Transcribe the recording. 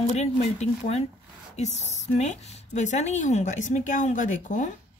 Congruent melting point इसमें वैसा नहीं होगा। इसमें क्या होगा देखो,